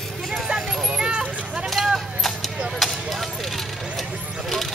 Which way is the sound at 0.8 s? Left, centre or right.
Right.